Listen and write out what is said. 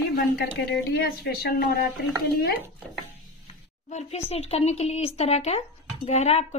बन करके रेडी है स्पेशल नवरात्रि के लिए। बर्फी सेट करने के लिए इस तरह का गहरा आपको।